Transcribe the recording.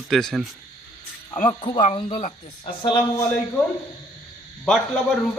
করতেছেন? আমার খুব আনন্দ লাগতেছে। আসসালামু আলাইকুম, বার্ড লাভার।